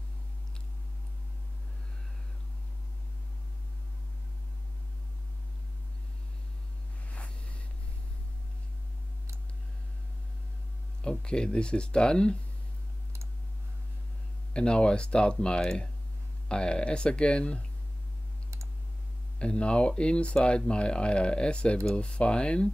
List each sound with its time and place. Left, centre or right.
7.1 s a sound: centre
11.0 s speech: centre
14.5 s speech: centre
19.3 s speech: centre